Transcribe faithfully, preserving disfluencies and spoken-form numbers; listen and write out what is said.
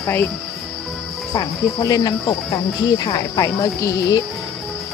ไป ฝั่งที่เขาเล่นน้ำตกกันที่ถ่ายไปเมื่อกี้